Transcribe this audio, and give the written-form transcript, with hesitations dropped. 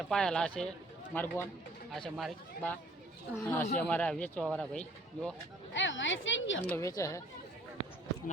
પાયલ, આ છે મારી બોન, આ છે મારી બા, આ છે અમારા વેચવાવાળા ભાઈ. જો, ઠંડો વેચે છે. અને.